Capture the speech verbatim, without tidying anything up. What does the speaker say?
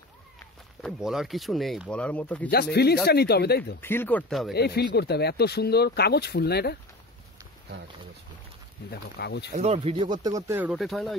এই বলার কিছু নেই, বলার মতো কিছু জাস্ট ফিলিংসটা নিতে হবে, তাই তো? ফিল করতে হবে, এই ফিল করতে হবে। এত সুন্দর কাগজ ফুল না এটা? হ্যাঁ, কাগজ ফুল। দেখো কাগজ ফুল। তোমার ভিডিও করতে করতে রোটেট হয় না।